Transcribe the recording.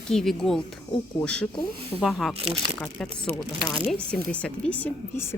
Ківі Голд у кошику, вага кошика 500 грамів, 78,80.